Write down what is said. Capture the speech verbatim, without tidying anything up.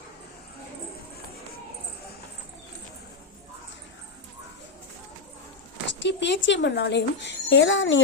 ஸ்ரீ பேச்சியம்மன் ஆலயம் வேதாரண்யம்.